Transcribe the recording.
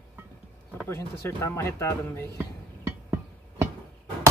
Só pra gente acertar a marretada no meio aqui.